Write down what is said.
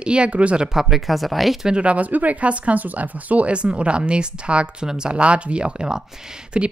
Eher größere Paprikas reicht. Wenn du da was übrig hast, kannst du es einfach so essen oder am nächsten Tag zu einem Salat, wie auch immer. Für die